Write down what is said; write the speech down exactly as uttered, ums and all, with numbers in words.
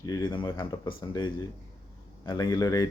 D നമുക്ക് hundred percentage അല്ലെങ്കിൽ ഒരു.